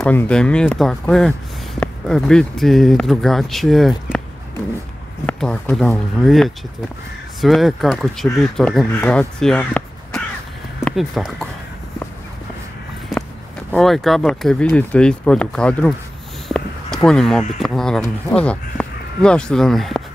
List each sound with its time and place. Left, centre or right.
0.0 s speech: centre
5.2 s speech: centre
13.1 s a sound: centre
13.7 s speech: centre